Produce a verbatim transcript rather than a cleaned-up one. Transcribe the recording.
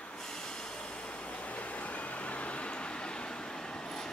(no speech)